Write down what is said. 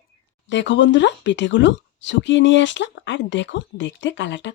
দেখো বন্ধুরা, পিঠেগুলো শুকিয়ে নিয়ে আসলাম, আর দেখো দেখতে কালারটা।